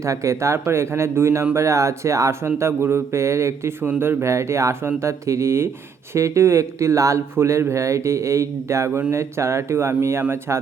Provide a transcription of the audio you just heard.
থাকে। তারপর এখানে 2 নম্বরে আছে আসন্তা গ্রুপের একটি সুন্দর ভ্যারাইটি আসন্তা 3, সেটিও একটি লাল ফুলের ভ্যারাইটি। এই ড্রাগনের চারাটিও আমি আমার ছাদ।